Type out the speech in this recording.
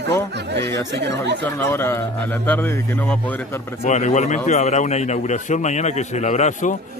Así que nos avisaron ahora a la tarde de que no va a poder estar presente. Bueno, igualmente habrá una inauguración mañana que es el abrazo.